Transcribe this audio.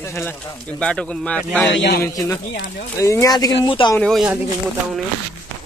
यो बाटोको माप यहाँदेखि मुत आउने हो, यहाँदेखि मुत आउने हो।